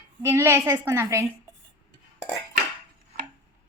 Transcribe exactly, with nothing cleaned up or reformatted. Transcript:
గిన్నెలో వేసేసుకుందాం ఫ్రెండ్స్.